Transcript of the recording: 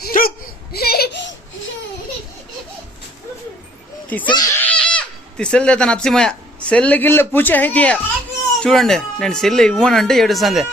తిసెల్ దేతాను అప్సిమయ cell గిల్లె పూచే అయితే. చూడండి, నేను సెల్లు ఇవ్వనంటే ఏడుస్తుంది.